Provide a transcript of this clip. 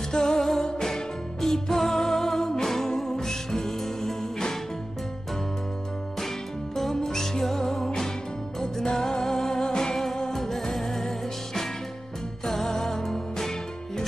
W to i pomóż mi, pomóż ją odnaleźć. Tam już.